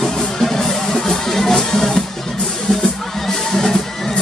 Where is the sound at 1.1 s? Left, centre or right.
Centre.